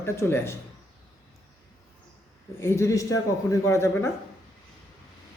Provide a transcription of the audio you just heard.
চলে আসে। তো এই জিনিসটা কখনোই করা যাবে না।